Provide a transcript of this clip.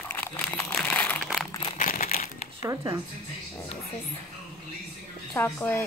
Show it to 'em. This is chocolate.